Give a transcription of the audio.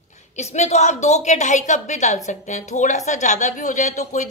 इसमें तो आप 2 के 2.5 कप भी डाल सकते हैं, थोड़ा सा ज्यादा भी हो जाए तो कोई।